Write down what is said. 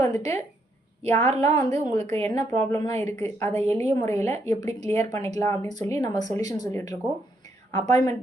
வந்துட்டு யாரெல்லாம் வந்து உங்களுக்கு என்ன ப்ராப்ளம்லாம் இருக்குது, அதை எளிய முறையில் எப்படி கிளியர் பண்ணிக்கலாம் அப்படின்னு சொல்லி நம்ம சொல்யூஷன் சொல்லிகிட்ருக்கோம். அப்பாயின்மெண்ட்.